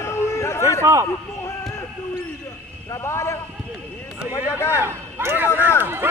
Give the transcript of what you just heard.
Sem falta. Trabalha. Isso, vai jogar. Vai jogar.